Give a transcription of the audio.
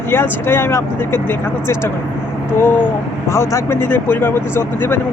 Real সেটাই আমি আপনাদেরকে দেখানোর চেষ্টা করি। তো ভালো থাকবেন, নিজের পরিবার প্রতি যত্ন দেবেন এবং।